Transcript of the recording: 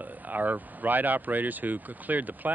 Our ride operators who cleared the